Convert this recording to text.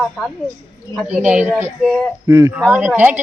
இருக்கு. ம். அவரை கேட்டு.